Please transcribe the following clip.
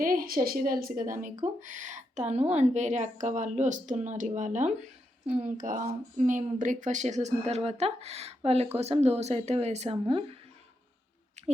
శశి తెలుసు కదా మీకు, తను అండ్ వేరే అక్క వాళ్ళు వస్తున్నారు ఇవాళ. ఇంకా మేము బ్రేక్ఫాస్ట్ చేసేసిన తర్వాత వాళ్ళ కోసం దోశ అయితే వేసాము.